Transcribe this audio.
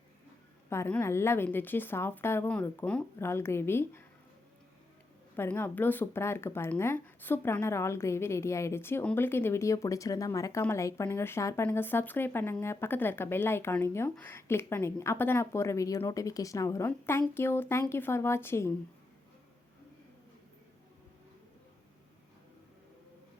பாருங்கள், நல்லா வெந்துச்சு, சாஃப்டாகவும் இருக்கும் இறால் கிரேவி. பாருங்கள், அவ்வளோ சூப்பராக இருக்குது பாருங்கள். சூப்பரான இறால் கிரேவி ரெடி ஆகிடுச்சு. உங்களுக்கு இந்த வீடியோ பிடிச்சிருந்தா மறக்காமல் லைக் பண்ணுங்கள், ஷேர் பண்ணுங்கள், சப்ஸ்கிரைப் பண்ணுங்கள். பக்கத்தில் இருக்க பெல் ஐக்கானையும் கிளிக் பண்ணிக்கோங்க. அப்போ தான் நான் போடுற வீடியோ நோட்டிஃபிகேஷனாக வரும். Thank you for வாட்சிங்.